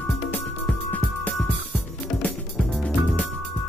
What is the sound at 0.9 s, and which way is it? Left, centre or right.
Music, left.